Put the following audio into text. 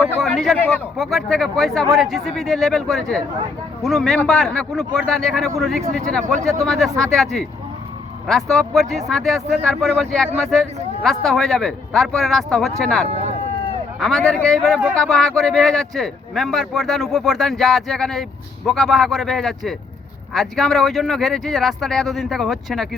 নিজের পকেট থেকে পয়সা ভরে জিসিবি দিয়ে লেভেল করেছে। কোনো মেম্বার না কোনো প্রধান এখানে কোনো রিস্ক নিচ্ছে না। বলছে তোমাদের সাথে আছি, রাস্তা অফ করছি, সাথে আসছে, তারপরে বলছে এক মাসে রাস্তা হয়ে যাবে, তারপরে রাস্তা হচ্ছে না। আর আমাদেরকে এইবারে বোকা বাহা করে বেহে যাচ্ছে মেম্বার, প্রধান, উপপ্রধান যা আছে এখানে এই বোকা বাহা করে বেহে যাচ্ছে। আজকে আমরা ওই জন্য ঘেরেছি যে রাস্তাটা এতদিন থেকে হচ্ছে না কি।